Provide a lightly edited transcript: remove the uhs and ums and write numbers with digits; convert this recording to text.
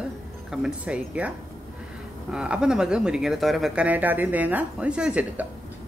Comments അയയ്ക്കുക. അപ്പം നമുക്ക് മുരിങ്ങയില തോരൻ വെക്കാനായിട്ട് ആദ്യം തേങ്ങ ഒന്ന് ചതച്ചെടുക്കാം.